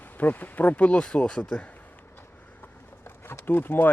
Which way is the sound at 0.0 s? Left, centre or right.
Left.